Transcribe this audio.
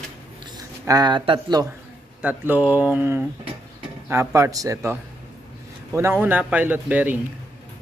Tatlong parts ito. Unang-una, pilot bearing.